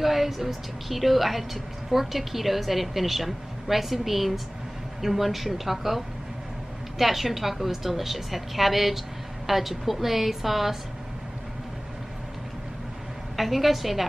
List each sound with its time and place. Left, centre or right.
0.0 s a woman's voice: centre
13.4 s a woman's voice: centre